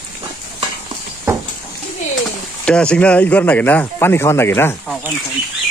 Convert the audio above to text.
তা সিগনা ই কর নাকি না, পানি খাওয়ার নাকি না? হ্যাঁ, পানি খাওয়ার।